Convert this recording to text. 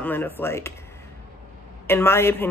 Of like, in my opinion,